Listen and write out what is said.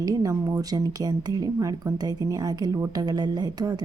ನಮ್ಮ ಮೂರು ಜನಕ್ಕೆ ಅಂತೇಳಿ ಮಾಡ್ಕೊತಾ ಇದ್ದೀನಿ. ಹಾಗೆ ಲೋಟಗಳೆಲ್ಲ ಇತ್ತು. ಅದನ್ನು.